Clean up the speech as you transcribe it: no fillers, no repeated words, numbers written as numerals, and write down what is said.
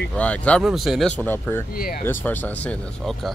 Right, because I remember seeing this one up here. Yeah. But this is the first time seeing this. Okay.